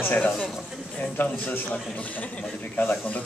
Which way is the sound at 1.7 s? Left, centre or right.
Left.